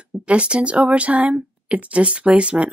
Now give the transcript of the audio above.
distance over time, it's displacement.